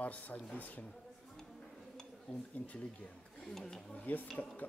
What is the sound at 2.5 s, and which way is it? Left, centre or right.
Speech, left.